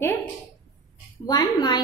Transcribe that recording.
Okay, 1 minus.